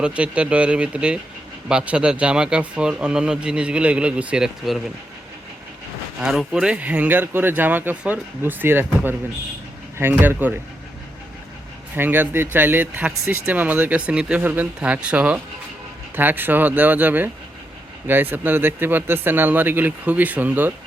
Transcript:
চারটা ডয়ারের ভিতরে বাচ্চাদের জামা কাপড়, অন্যান্য জিনিসগুলো এগুলো গুছিয়ে রাখতে পারবেন। আর উপরে হ্যাঙ্গার করে জামা কাপড় গুছিয়ে রাখতে পারবেন, হ্যাঙ্গার করে। হ্যাঙ্গার দিয়ে চাইলে থাক সিস্টেম আমাদের কাছে নিতে পারবেন, থাক সহ দেওয়া যাবে। গাইস, আপনারা দেখতে পারতেছেন আলমারিগুলি খুবই সুন্দর।